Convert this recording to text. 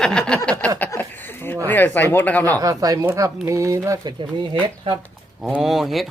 อันนี้ใส่หมดนะครับเนาะ ครับ ใส่หมดครับ มีแล้วก็จะมีเห็ดครับ อ๋อ เห็ด